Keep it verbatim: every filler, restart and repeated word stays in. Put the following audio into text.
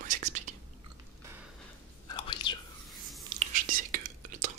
Vous expliquer. Alors oui, je, je disais que le triangle